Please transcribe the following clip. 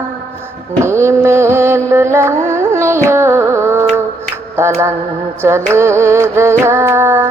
నీ మేలులన్నీయు తలంచలేదయా.